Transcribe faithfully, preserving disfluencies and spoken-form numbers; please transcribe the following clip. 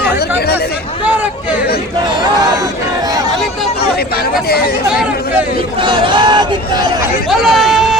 ಸರ್ಕಾರಕ್ಕೆ. ದಲಿತ ದ್ರೋಹಿ ಕಾಂಗ್ರೆಸ್ ಸರ್ಕಾರಕ್ಕೆ. ಬೋಲೋ.